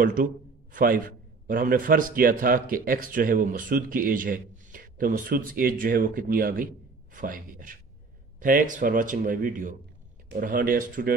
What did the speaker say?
To 5। और हमने फ़र्ज़ किया था कि x जो है वो मसूद की एज है, तो मसूद एज जो है वो कितनी आ गई? 5 year। Thanks for watching my video। और हाँ डियर स्टूडेंट।